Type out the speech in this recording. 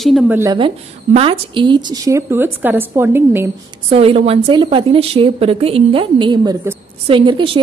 Number 11, match each shape to its corresponding name. So இதில் one சைடில் பார்த்தீங்கன்னா shape இருக்கு, இங்கே நேம் இருக்கு. ஸோ இங்கே இருக்க ஷேப்.